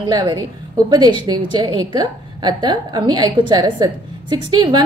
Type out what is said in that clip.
उपदेश दिवचे एक आता आमी आयकुचार आसत. 61.